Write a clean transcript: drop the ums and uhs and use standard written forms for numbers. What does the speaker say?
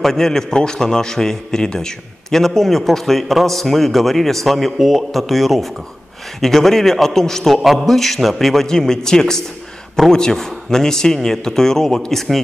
Подняли в прошлой нашей передаче. Я напомню, в прошлый раз мы говорили с вами о татуировках. И говорили о том, что обычно приводимый текст против нанесения татуировок из книги